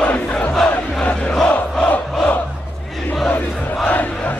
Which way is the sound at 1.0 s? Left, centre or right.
Left.